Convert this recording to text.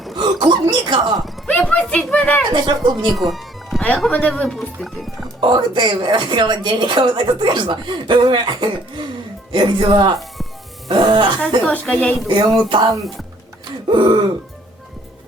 Клубника! Випустіть мене! Я знайшов клубнику. А як мене випустити? Ох ти, холодильником так страшно. Як дела? Картошка, я йду. Я мутант.